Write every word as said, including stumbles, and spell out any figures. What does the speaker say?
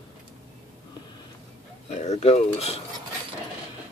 There it goes.